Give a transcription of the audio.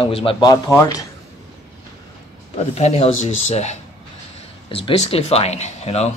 With my body part, but the pantyhose is basically fine, you know.